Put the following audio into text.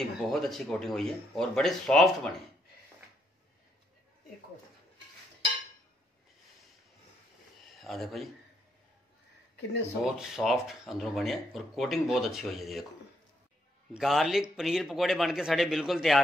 बहुत अच्छी कोटिंग होई है और बड़े सॉफ्ट बने। एक और। आ देखो जी, किन्ने बहुत सॉफ्ट अंदरों बने और कोटिंग बहुत अच्छी होई है जी। देखो, गार्लिक पनीर पकौड़े बन के साढ़े बिल्कुल त्यार।